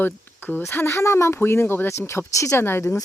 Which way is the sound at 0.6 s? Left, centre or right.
Left.